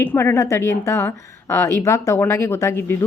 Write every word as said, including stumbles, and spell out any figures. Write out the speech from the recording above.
Weight ಮಾಡೋಣ ತಡಿ ಅಂತ ಇವಾಗ ತೊಗೊಂಡಾಗೆ ಗೊತ್ತಾಗಿದ್ದಿದ್ದು.